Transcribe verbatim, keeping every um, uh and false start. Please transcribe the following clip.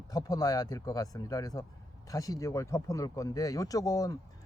덮어놔야 될 것 같습니다. 그래서 다시 이제 이걸 덮어 놓을 건데, 이쪽은.